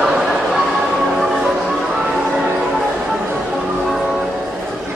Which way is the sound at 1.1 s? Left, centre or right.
Centre.